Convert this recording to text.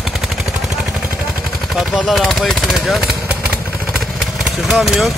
Kapalı rampayı çıkacağız. Çıkamıyor.